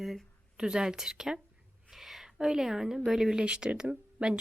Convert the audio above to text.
Düzeltirken. Öyle yani. Böyle birleştirdim. Bence.